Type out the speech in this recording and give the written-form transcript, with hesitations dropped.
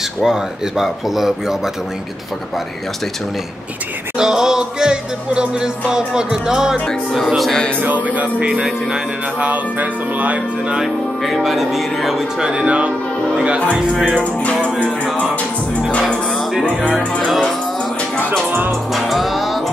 Squad is about to pull up. We all about to lean, get the fuck up out of here. Y'all stay tuned in. ETA. The whole gang that put up in this motherfucker, dog. You know what I'm saying? You know, we got P99 in the house. Had some live tonight. Everybody be there. We turning up. We got Ice Spirit from in the house. The best in the city, you already know. Show out.